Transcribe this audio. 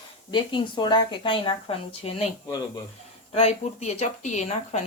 Baking soda કે કાંઈ નાખવાનું છે નહીં. બરોબર. ટ્રાય પૂરતી એ ચપટી એ નાખવાની.